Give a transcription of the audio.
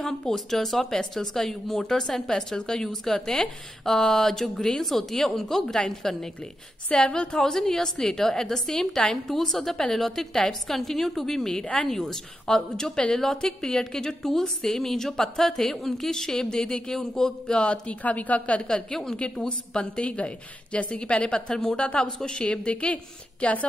हम पोस्टर्स और पेस्टल्स का, Motors and pestles का यूज करते हैं जो ग्रेन्स होती है उनको ग्राइंड करने के लिए। Several thousand years later at the same time tools of the Paleolithic types continue to be made and used. और जो पैलेोलिथिक पीरियड के जो टूल्स थे, मीन जो पत्थर थे, उनकी शेप दे दे के उनको तीखा वीखा कर करके उनके टूल्स बनते ही गए। जैसे कि पहले पत्थर मोटा था, उसको शेप दे के कैसा